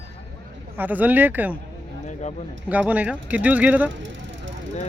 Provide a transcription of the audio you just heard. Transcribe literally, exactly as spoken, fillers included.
आता जनली आहे काय? नाही, गाभण. गाभण आहे का? किती दिवस गेले तर?